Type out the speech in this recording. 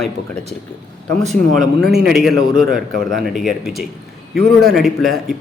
இப்போ கிடச்சிருக்கு. தமிழ் சினிமாவில் முன்னணி நடிகரில் ஒருவராக இருக்கவர் தான் நடிகர் விஜய். இவரோட நடிப்பில்.